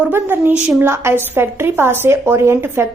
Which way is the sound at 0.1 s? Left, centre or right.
Right.